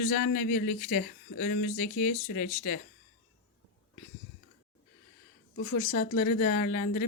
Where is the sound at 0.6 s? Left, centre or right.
Centre.